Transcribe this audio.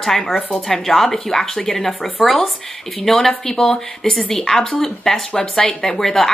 Time or a full-time job if you actually get enough referrals, if you know enough people. This is the absolute best website that where the